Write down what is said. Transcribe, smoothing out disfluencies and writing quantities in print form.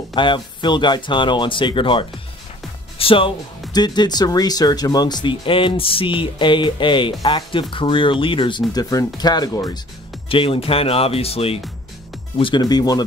I have Phil Gaetano on Sacred Heart. So, did some research amongst the NCAA active career leaders in different categories. Jalen Cannon obviously was going to be one of